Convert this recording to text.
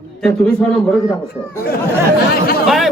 তে তুমি 6 নম্বরে কিটা করছো?